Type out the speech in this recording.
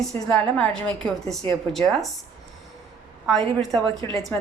Sizlerle mercimek köftesi yapacağız. Ayrı bir tava kirletmeden.